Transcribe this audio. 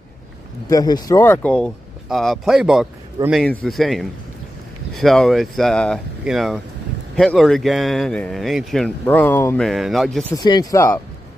The historical playbook remains the same. So it's, you know, Hitler again and ancient Rome and just the same stuff.